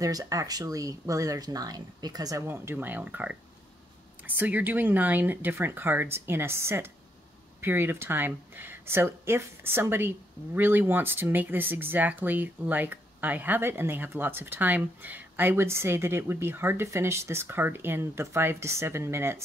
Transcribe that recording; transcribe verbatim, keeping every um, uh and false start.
There's actually, well, there's nine because I won't do my own card. So you're doing nine different cards in a set period of time. So if somebody really wants to make this exactly like I have it and they have lots of time, I would say that it would be hard to finish this card in the five to seven minutes.